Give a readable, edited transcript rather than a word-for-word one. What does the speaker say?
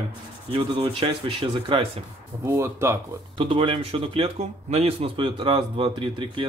И вот эту вот часть вообще закрасим. Вот так вот. Тут добавляем еще одну клетку. На низ у нас пойдет раз, два, три, три клетки.